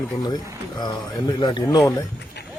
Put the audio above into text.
ఉన్నది. ఇలాంటి ఎన్నో ఉన్నాయి.